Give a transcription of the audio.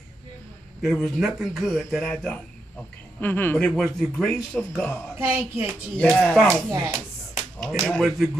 There was nothing good that I done. Okay. But it was the grace of God Thank you, Jesus. that found me. Yes. And it was the